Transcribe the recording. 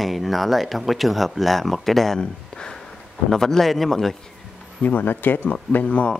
Nó lại trong cái trường hợp là một cái đèn nó vẫn lên nha mọi người, nhưng mà nó chết một bên mọn.